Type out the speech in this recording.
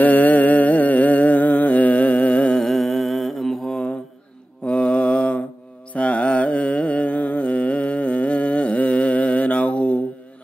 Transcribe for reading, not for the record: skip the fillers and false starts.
እምሆ ሳእናሁ።